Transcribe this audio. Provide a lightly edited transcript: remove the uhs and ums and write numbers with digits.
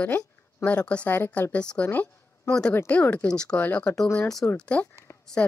మరొకసారి కలిపేసుకొని మూత పెట్టి ఉడికించుకోవాలి. ఒక 2 మినిట్స్ ఉడికితే.